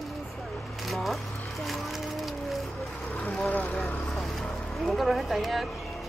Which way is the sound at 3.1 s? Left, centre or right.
Left.